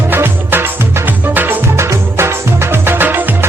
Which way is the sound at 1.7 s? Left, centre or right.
Right.